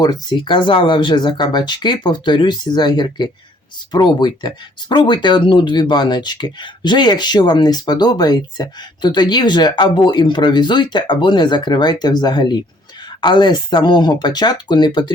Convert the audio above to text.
Порцій. Казала вже за кабачки, повторюсь і за огірки. Спробуйте. Спробуйте одну-дві баночки. Вже якщо вам не сподобається, то тоді вже або імпровізуйте, або не закривайте взагалі. Але з самого початку не потрібно.